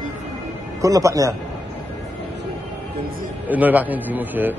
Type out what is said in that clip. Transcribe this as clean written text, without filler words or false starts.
Konn non patnè a? Kendy? Non, e pa Kendy, monchè.